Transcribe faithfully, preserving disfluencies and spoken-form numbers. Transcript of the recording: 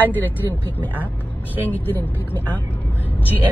Andile didn't pick me up. Hlengi didn't pick me up. G.